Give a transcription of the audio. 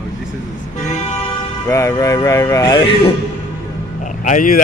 Jesus is king. Right. I knew that.